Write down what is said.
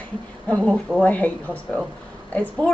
I'm awful, I hate hospital. It's boring.